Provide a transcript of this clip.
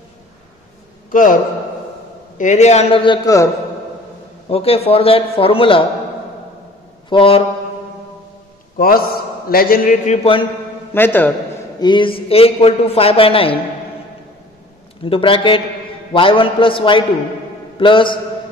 Curve, area under the curve. Okay, for that formula for Gauss Legendre 3 point method is A equal to 5 by 9 into bracket y1 plus y2 plus.